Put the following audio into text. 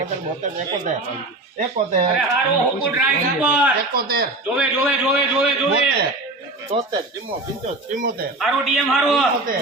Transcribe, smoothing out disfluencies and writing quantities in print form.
72, 71, 71. અરે હારો હુકુ ડ્રાય ઉપર. 71. જોવે જોવે જોવે જોવે જોવે. 72, 73, 74, 75, 74. હારો ડીએમ હારો. 74.